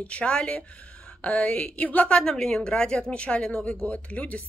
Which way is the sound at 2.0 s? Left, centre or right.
Centre.